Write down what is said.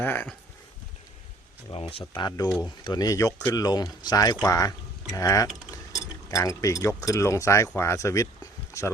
ลองสตาร์ทดูตัวนี้ยกขึ้นลงซ้ายขวานะฮะ กลางปีกยกขึ้นลงซ้ายขวาสวิตช์